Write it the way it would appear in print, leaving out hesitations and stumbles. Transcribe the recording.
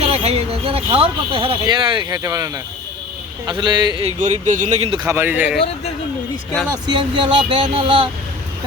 যারা খাইয়ে যায়, যারা খাওয়ার কথা হেরা খাই। এরা খাইতে পারে না। আসলে এই গরিবদের জন্য কিন্তু খাবারই জায়গায়। গরিবদের জন্য রিক্সাওয়ালা, সিএনজি ওয়ালা, ভ্যানওয়ালা।